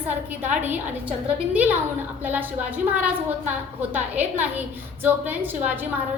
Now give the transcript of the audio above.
सारखी दाढी आणि चंद्रबिंदी लावून आपल्याला शिवाजी महाराज होता येत नाही. जोपर्यंत शिवाजी महाराज.